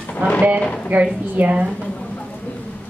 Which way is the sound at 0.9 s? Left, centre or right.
Right.